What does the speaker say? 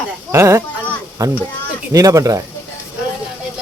ஆ, அன்பு. நீ என்ன பண்ணுற?